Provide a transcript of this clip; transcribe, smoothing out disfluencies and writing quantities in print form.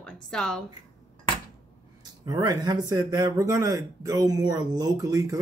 So, all right, having said that, we're gonna go more locally because